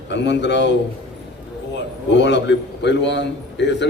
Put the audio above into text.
हनुमंतराव ओवाळ आपले पैलवान, हे सगळे.